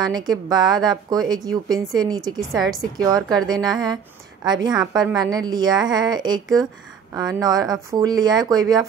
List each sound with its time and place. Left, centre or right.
0.0 s a woman's voice: centre
2.5 s a woman's voice: centre
3.4 s a woman's voice: centre